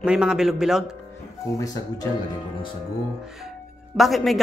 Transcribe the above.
May mga bilog-bilog? Kung may sago dyan, lagyan ko ng sago. Bakit may